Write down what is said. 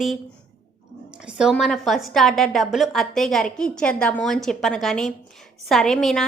So మన first order డబ్బులు అత్తయ్య గారికి ఇచ్చేద్దాము అని చెప్పాను. కానీ సరే మీనా.